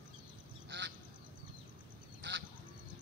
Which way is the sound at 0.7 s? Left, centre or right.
Right.